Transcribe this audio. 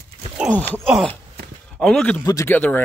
Oh, I'm looking to put together